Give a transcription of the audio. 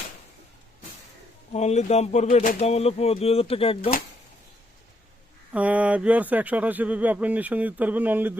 Only দাম পড়বে, এটার দাম হলো 2000 টাকা একদম। ভিউয়ার্স, 128 বেবি আপনি নিঃসন্দেহে নিতে পারবেন অনলি।